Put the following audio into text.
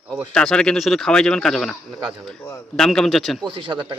অবশ্যই। তাছাড়া কিন্তু শুধু খাওয়াই যাবেন, কাজ হবে না। কাজ হবে না। দাম কেমন চাচ্ছেন? 25,000 টাকা।